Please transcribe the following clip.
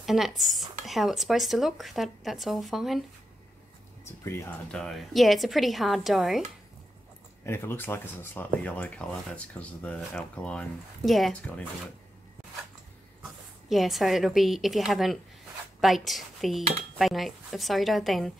And that's how it's supposed to look. That's all fine. It's a pretty hard dough. Yeah, it's a pretty hard dough. And if it looks like it's a slightly yellow colour, that's because of the alkaline that's got into it. Yeah, so it'll be, if you haven't baked the bicarbonate of soda, then